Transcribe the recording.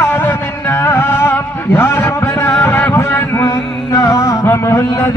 منا يا ربنا واعف عنا ومه.